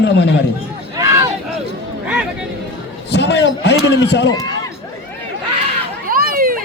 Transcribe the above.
మరి సమయం 5 నిమిషాలు.